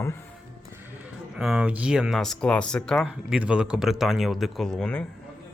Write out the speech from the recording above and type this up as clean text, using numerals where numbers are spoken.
Є в нас класика від Великобританії одеколони.